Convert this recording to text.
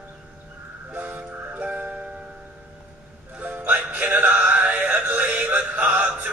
My kin and I had laboured hard to